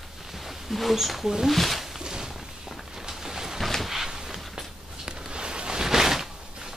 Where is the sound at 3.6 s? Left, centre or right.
Centre.